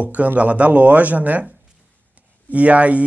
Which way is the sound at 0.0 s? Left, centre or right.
Right.